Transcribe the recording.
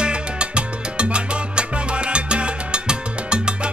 Pa'l monte, pa' Guaracha.